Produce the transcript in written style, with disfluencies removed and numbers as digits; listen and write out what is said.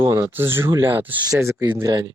то з Жигуля, то ще з якоїсь дряні.